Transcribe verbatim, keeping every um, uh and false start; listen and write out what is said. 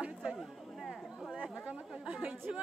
なかなか一番。